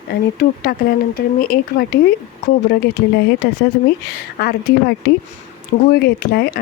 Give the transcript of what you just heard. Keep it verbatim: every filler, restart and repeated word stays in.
आणि तूप टाकल्यानंतर मी एक वाटी खोबरं घेतलेलं आहे, तसंच मी अर्धी वाटी गूळ घेतला आहे.